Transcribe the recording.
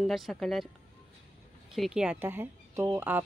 सुंदर सा कलर खिल के आता है। तो आप।